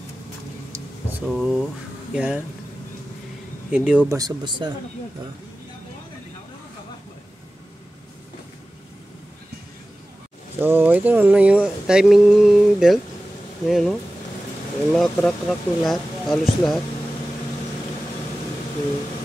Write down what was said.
So, yan. Hindi ho basta-basta. So, ito na yung timing belt. Ayan, oh. May mga crack-crack na lahat. Halos lahat.